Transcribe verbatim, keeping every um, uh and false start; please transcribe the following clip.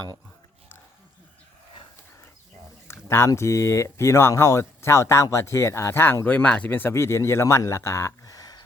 ตามที่พี่น้องเฮาชาวต่างประเทศอ่าทางโดยมากสิเป็นสวีเดนเยอรมันล่ะกะ